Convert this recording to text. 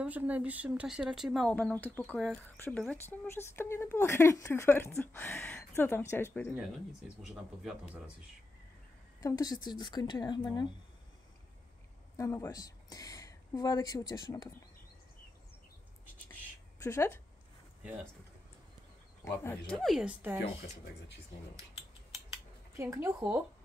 Że w najbliższym czasie raczej mało będą w tych pokojach przebywać. No może sobie tam nie nabałaganią tak bardzo. Co tam chciałeś powiedzieć? Nie, no nic, nic, muszę tam pod wiatą zaraz iść. Tam też jest coś do skończenia chyba, nie? No właśnie. Władek się ucieszy na pewno. Przyszedł? Jest tutaj. Łapę A tu jesteś. Piąchę sobie tak zacisnął. Piękniuchu.